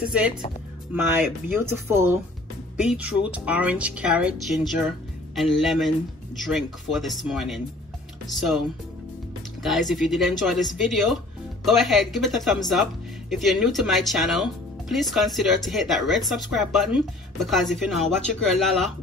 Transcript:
This is it, my beautiful beetroot, orange, carrot, ginger, and lemon drink for this morning. So guys, if you did enjoy this video, go ahead, give it a thumbs up. If you're new to my channel, please consider to hit that red subscribe button, because if you know watch your girl Lala.